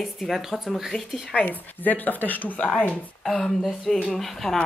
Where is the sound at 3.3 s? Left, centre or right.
Centre.